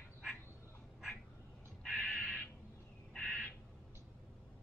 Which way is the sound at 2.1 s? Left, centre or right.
Centre.